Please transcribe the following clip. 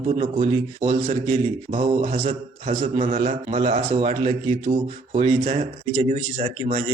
संपूर्ण खोली ओलसर केली. भाऊ हसत हसत म्हणाला, मला असं वाटलं की तू होळीच्या दिवशीसारखी माझ्या.